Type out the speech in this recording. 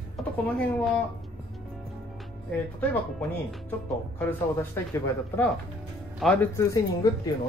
あとこの辺は、例えばここにちょっと軽さを出したいっていう場合だったら R2 セニングっていうの。